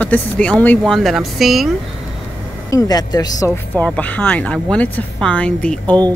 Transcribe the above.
But this is the only one that I'm seeing. That they're so far behind. I wanted to find the old